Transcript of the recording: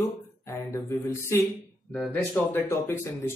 And we will see the rest of the topics in this.